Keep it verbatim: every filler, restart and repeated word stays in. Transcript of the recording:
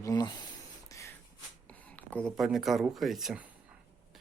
Воно коло пальника рухається.